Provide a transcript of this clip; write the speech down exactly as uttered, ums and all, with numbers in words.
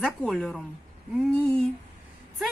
За кольором? Ні. Це